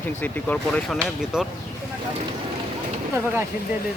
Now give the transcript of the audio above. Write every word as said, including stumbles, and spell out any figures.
City কর্পোরেশনের ভিতর।